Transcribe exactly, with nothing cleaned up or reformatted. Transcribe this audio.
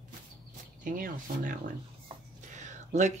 Anything else on that one? Look.